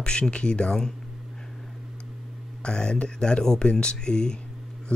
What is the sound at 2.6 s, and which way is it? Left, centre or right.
A man's voice, left.